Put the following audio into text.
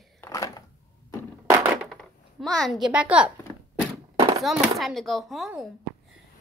Come on, get back up. It's almost time to go home.